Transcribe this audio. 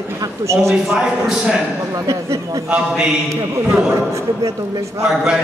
Only 5% of the poor are graduates.